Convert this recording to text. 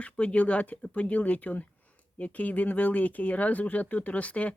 Поділить он, який він великий. Раз уже тут росте.